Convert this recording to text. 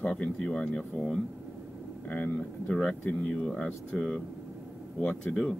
Talking to you on your phone and directing you as to what to do.